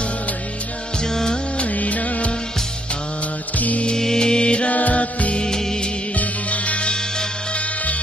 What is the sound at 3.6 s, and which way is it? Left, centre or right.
Mantra, left.